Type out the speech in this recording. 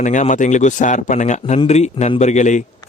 பண்ணுங்கள், மற்றவங்களுக்கும் ஷேர் பண்ணுங்கள். நன்றி நண்பர்களே.